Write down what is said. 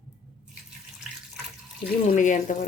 ఇది మునిగేంత వరకు.